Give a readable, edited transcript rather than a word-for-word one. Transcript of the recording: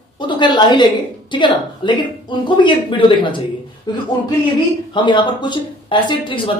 वो तो खैर ला ही लेंगे, ठीक है ना, लेकिन उनको भी ये वीडियो देखना चाहिए क्योंकि उनके लिए भी हम यहाँ पर कुछ ऐसे ट्रिक्स बता।